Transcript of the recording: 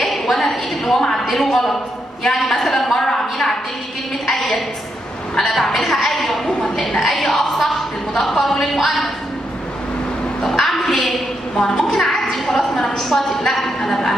وأنا لقيت ان هو معدله غلط. يعني مثلا مرة عميل عدل لي كلمة ايت، أنا بعملها اي عموما لأن اي أفصح للمذكر وللمؤنث. طب اعمل إيه؟ ما أنا ممكن اعدي وخلاص، ما أنا مش فاضي. لا، أنا بقى.